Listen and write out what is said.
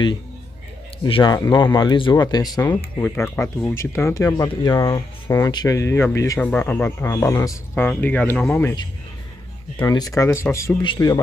Já normalizou a tensão, foi para 4 volts e tanto, e a fonte aí, a bicha, a balança está ligada normalmente. Então nesse caso é só substituir a